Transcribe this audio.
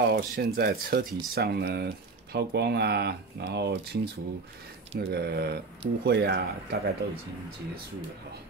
到现在车体上呢，抛光啊，然后清除那个污秽啊，大概都已经结束了哈。